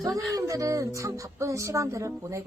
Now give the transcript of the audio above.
선생님들은 참 바쁜 시간들을 보내고.